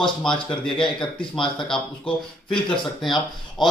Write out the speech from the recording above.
1 मार्च कर दिया गया, 31 मार्च तक आप उसको फिल कर सकते हैं आप। और।